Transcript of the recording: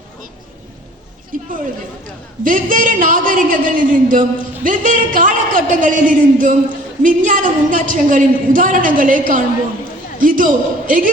இப்பொழுது வெவ்வேறு நாகரிகங்களிலிருந்தும் வெவ்வேறு காலகட்டங்களிலிருந்தும் விஞ்ஞான முன்னேற்றங்களின் உதாரணங்களை காண்போம். இதோ.